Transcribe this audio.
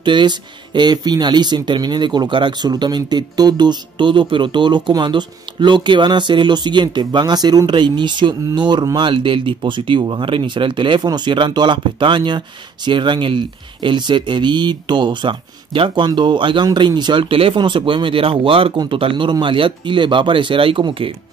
Ustedes finalicen, terminen de colocar absolutamente todos, pero todos los comandos, lo que van a hacer es lo siguiente: van a hacer un reinicio normal del dispositivo, van a reiniciar el teléfono, cierran todas las pestañas, cierran el set edit, todo. O sea, ya cuando hayan reiniciado el teléfono se pueden meter a jugar con total normalidad y les va a aparecer ahí como que